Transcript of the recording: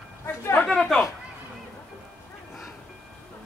Porta to.